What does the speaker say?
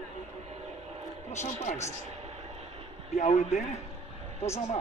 Proszę Państwa, biały dym to za mało.